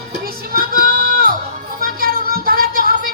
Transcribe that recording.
পিসিমা গো, তোমাকে আর উনুন ধরাতে হবে।